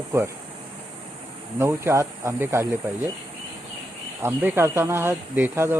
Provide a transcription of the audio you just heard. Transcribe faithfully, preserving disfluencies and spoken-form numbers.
लवकर नऊच्या आत आंबे काढले पाहिजेत. आंबे काढताना हा देठा.